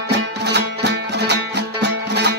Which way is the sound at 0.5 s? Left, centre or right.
Right.